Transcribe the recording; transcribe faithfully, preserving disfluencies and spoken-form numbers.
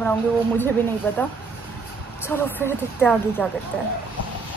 बनाऊंगी वो मुझे भी नहीं पता। चलो फिर देखते हैं आगे क्या करते हैं।